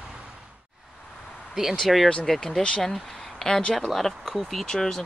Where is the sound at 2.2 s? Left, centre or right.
Centre.